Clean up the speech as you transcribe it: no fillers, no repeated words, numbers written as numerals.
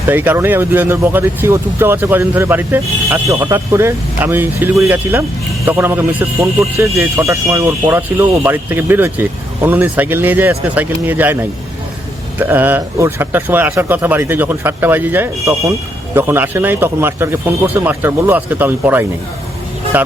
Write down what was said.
তাই এই কারণেই আমি দুজন ধরে বকা দিচ্ছি। ও চুপচাপ আছে কদিন ধরে বাড়িতে। আজকে হঠাৎ করে আমি শিলিগুড়ি গেছিলাম, তখন আমাকে মিসেস ফোন করছে যে 6টার সময় ওর পড়া ছিল, ও বাড়ির থেকে বেরোয়েছে। অন্যদিন সাইকেল নিয়ে যায়, আজকে সাইকেল নিয়ে যায় নাই। ওর 7টার সময় আসার কথা বাড়িতে, যখন 7টা বাজে যায় তখন যখন আসে নাই তখন মাস্টারকে ফোন করছে, মাস্টার বললো আজকে তো আমি পড়াই নাই।